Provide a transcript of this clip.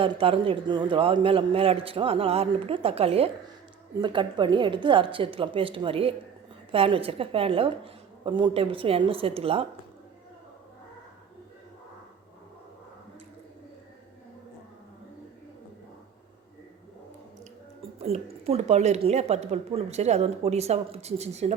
திறந்து எடுத்துன்னு வந்துடும். மேலே மேலே அடிச்சிடும். அதனால் ஆறுனப்பிட்டு தக்காளியை இந்த மாதிரி கட் பண்ணி எடுத்து அரைச்சி எடுத்துக்கலாம் பேஸ்ட்டு மாதிரி. ஃபேன் வச்சுருக்கேன். ஃபேனில் ஒரு 3 டேபிள் ஸ்பூன் எண்ணெய் சேர்த்துக்கலாம். இந்த பூண்டு பல் இருக்குங்க இல்லையா, 10 பல் பூண்டு சரி, அதை வந்து பொடிசாக சின்ன சின்ன சின்ன.